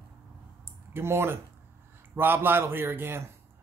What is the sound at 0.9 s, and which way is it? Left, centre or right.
Speech, right.